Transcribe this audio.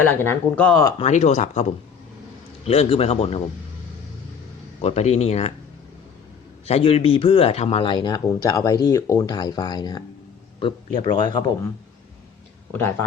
หลังจากนั้นคุณก็มาที่โทรศัพท์ครับผม เลื่อนขึ้นไปข้างบนครับผม กดไปที่นี่นะ ใช้ USB เพื่อทำอะไรนะ ผมจะเอาไปที่โอนถ่ายไฟล์นะฮะ ปึ๊บเรียบร้อยครับผม โอนถ่ายไฟล์